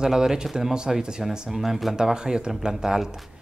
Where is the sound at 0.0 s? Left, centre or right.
Centre.